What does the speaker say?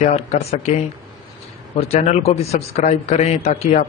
तैयार कर सकें। और चैनल को भी सब्सक्राइब करें ताकि आप।